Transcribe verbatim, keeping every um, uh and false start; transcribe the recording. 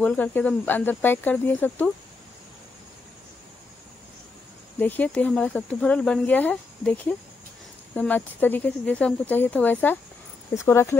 गोल करके एकदम अंदर पैक कर दिए सत्तू। देखिए तो ये हमारा सत्तू भरल बन गया है। देखिए एकदम अच्छे तरीके से जैसा हमको चाहिए था वैसा इसको रख ले।